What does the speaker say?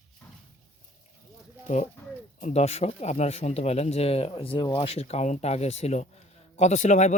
তো দর্শক, আপনারা শুনতে পেলেন যে যে ওয়াশির কাউন্টটা আগে ছিল কত ছিল ভাই?